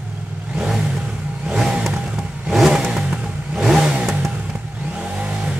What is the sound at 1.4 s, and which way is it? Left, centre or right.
Music, centre.